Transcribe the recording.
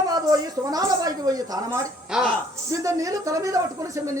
పోయి సువనాల బాయికి పోయి తానమాడి బిందె నీళ్లు తల మీద పట్టుకుని సెమ్మె.